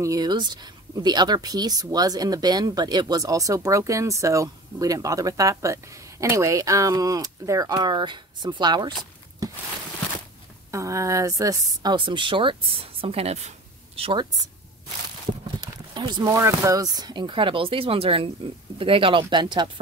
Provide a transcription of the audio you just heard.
Used. The other piece was in the bin, but it was also broken, so we didn't bother with that. But anyway, there are some flowers. Is this, oh, some shorts, some kind of shorts. There's more of those Incredibles. These ones are in, they got all bent up.